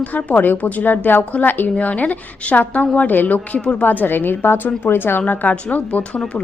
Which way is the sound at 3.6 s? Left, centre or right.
Left.